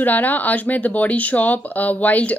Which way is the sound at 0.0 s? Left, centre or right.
Left.